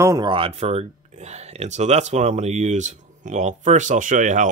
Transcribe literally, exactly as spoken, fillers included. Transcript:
Rod for, and so that's what I'm gonna use. Well, first I'll show you how.